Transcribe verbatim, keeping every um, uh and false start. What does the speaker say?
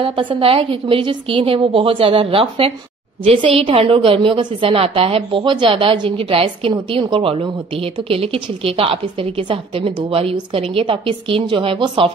पसंद आया, क्योंकि मेरी जो स्किन है वो बहुत ज्यादा रफ है। जैसे ही ठंड और गर्मियों का सीजन आता है, बहुत ज्यादा जिनकी ड्राई स्किन होती है उनको प्रॉब्लम होती है। तो केले के छिलके का आप इस तरीके से हफ्ते में दो बार यूज करेंगे तो आपकी स्किन जो है वो सॉफ्ट।